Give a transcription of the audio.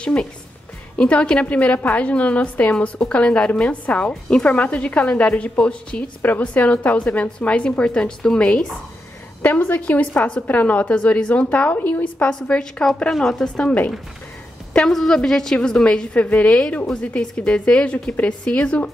Mês. Então aqui na primeira página nós temos o calendário mensal, em formato de calendário de post-its, para você anotar os eventos mais importantes do mês. Temos aqui um espaço para notas horizontal e um espaço vertical para notas também. Temos os objetivos do mês de fevereiro, os itens que desejo, que preciso.